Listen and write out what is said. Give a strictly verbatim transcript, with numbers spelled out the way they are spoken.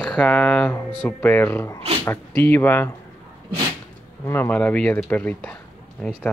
Súper activa. Una maravilla de perrita. Ahí está.